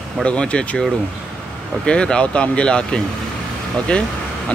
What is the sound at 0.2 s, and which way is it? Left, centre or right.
Speech, left.